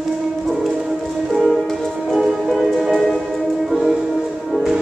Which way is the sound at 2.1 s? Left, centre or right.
Centre.